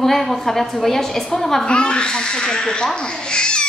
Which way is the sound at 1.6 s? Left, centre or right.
Left.